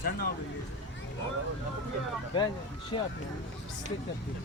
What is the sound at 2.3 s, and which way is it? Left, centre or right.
Speech, centre.